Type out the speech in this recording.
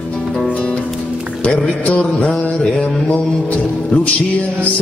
Per ritornare a monte, Lucia.